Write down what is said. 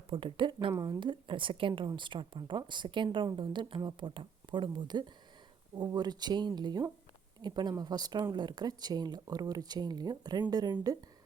போட்டுட்டு நம்ம வந்து second round start பண்ணுறோம். செகண்ட் ரவுண்டு வந்து நம்ம போடும்போது ஒவ்வொரு செயின்லேயும், இப்போ நம்ம ஃபஸ்ட் ரவுண்டில் இருக்கிற செயினில் ஒரு ஒரு செயின்லேயும் ரெண்டு ரெண்டு.